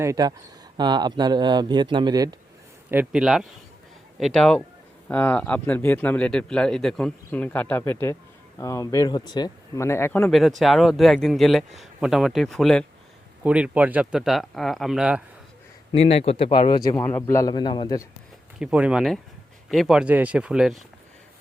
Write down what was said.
এটা আপনার ভিয়েতনামি রেড এর পিলার, এটাও আপনার ভিয়েতনামি রেডের পিলার। এই দেখুন কাটা পেটে বের হচ্ছে, মানে এখনও বের হচ্ছে। আরও দু একদিন গেলে মোটামুটি ফুলের কুড়ির পর্যাপ্তটা আমরা নির্ণয় করতে পারবো যে মহান রব্বুল আলামিন আমাদের কী পরিমাণে এই পর্যায়ে এসে ফুলের।